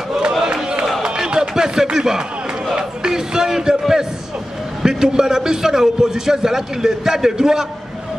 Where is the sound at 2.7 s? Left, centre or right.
Centre.